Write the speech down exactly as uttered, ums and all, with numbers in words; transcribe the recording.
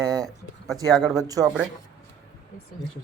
પછી આગળ વધશું આપણે.